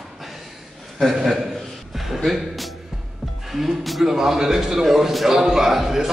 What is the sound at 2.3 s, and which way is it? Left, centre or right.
Music, centre.